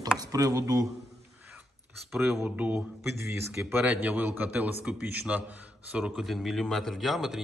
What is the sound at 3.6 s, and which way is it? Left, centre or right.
A man's voice, right.